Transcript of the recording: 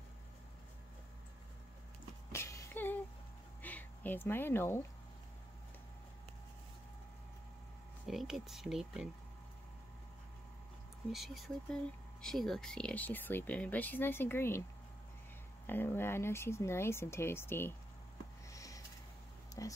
Here's my anole. I think it's sleeping. Is she sleeping? She looks, yeah, she's sleeping, but she's nice and green. I know she's nice and tasty. That's